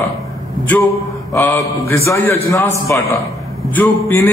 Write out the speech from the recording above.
जो ग़िज़ाई अजनास बांटा, जो पीने।